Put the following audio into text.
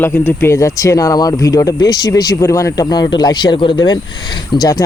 কিন্তু পেয়ে যাচ্ছেন। আর আমার ভিডিওটা বেশি বেশি পরিমাণে একটু আপনারা একটু লাইক শেয়ার করে দেবেন, যাতে।